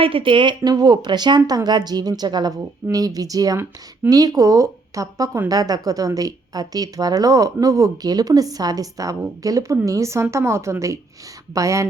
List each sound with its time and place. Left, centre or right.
0.1 s speech: right
2.9 s a woman's voice: right